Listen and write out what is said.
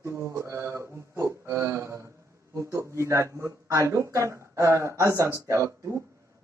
Untuk Bilal mengalungkan azan setiap waktu.